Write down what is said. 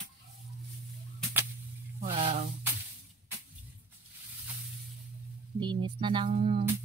Wow. Linis na ng